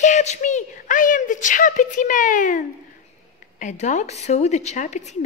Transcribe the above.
Catch me! I am the Chapati Man! A dog saw the Chapati.